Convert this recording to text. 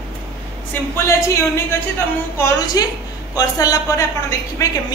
Simple ଅଛି, unique ଅଛି। ତ ମୁଁ କରୁଛି, କରିସାରିଲା ପରେ ଆପଣ ଦେଖିବେ କେମିତି।